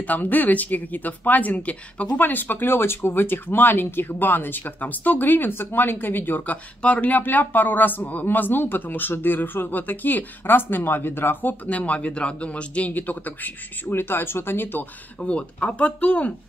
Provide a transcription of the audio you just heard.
Там дырочки какие-то, впадинки. Покупали шпаклевочку в этих маленьких баночках, там 100 гривен, так маленькая ведерко. Пару ляп-ляп, пару раз мазнул, потому что дыры вот такие, раз нема ведра, хоп, нема ведра. Думаешь, деньги только так улетают, что-то не то. Вот. А потом...